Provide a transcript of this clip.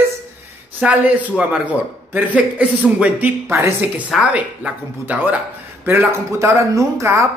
Sale su amargor. Perfecto, ese es un buen tip. Parece que sabe la computadora. Pero la computadora nunca ha